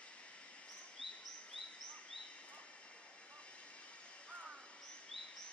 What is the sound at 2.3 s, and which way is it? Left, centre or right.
Vehicle, left.